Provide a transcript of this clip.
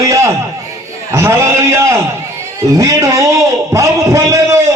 హల్లెలూయా. వీడు బాగుపడలేదు.